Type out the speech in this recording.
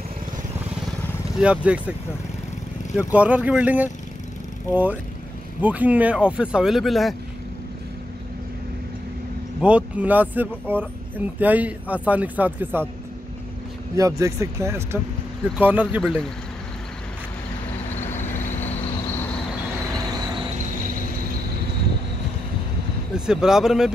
ये आप देख सकते हैं, ये कॉर्नर की बिल्डिंग है और बुकिंग में ऑफिस अवेलेबल है। बहुत मुनासिब और इंतहाई आसान इकसात के साथ। ये आप देख सकते हैं इस टाइम ये कॉर्नर की बिल्डिंग है। इससे बराबर में भी।